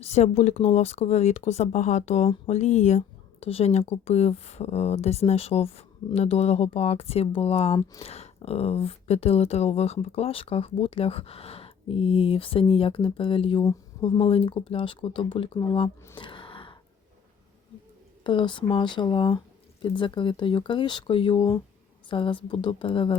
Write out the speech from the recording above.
Я булькнула в сковорідку забагато олії, то Женя купив, десь знайшов недорого по акції, була в 5-литрових баклажках, бутлях, і все ніяк не перелью в маленьку пляшку, то булькнула, просмажила під закритою кришкою. Зараз буду перевертати.